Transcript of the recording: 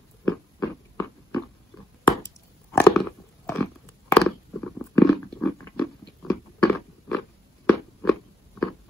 (no speech)